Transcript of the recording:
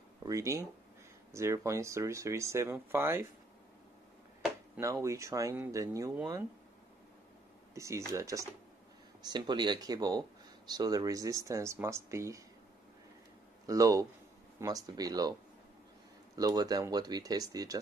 Reading 0.3375. Now we trying the new one. This is just simply a cable, so the resistance must be low, lower than what we tested just.